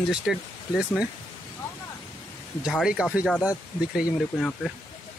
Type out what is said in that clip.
Congested place में झाड़ी काफ़ी ज़्यादा दिख रही है मेरे को यहाँ पे।